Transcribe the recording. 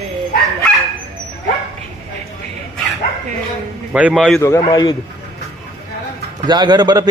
भाई महायुद्ध हो गया, महायुद्ध। जा घर बर्फ।